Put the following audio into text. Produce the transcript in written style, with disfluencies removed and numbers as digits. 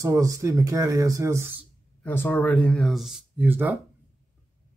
So is Steve McCatty, as his SR rating is used up.